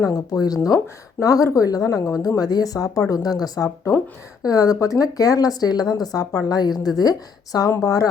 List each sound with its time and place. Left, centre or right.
0.0 s speech: left
7.7 s speech: left